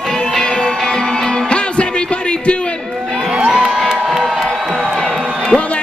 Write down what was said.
How's everybody doing? Well,